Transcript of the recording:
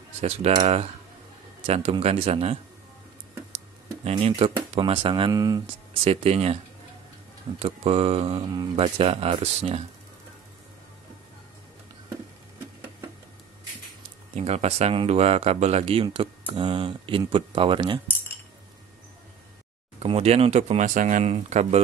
Saya sudah cantumkan di sana. Nah, ini untuk pemasangan CT-nya, untuk pembaca arusnya. Tinggal pasang dua kabel lagi untuk input powernya. Kemudian untuk pemasangan kabel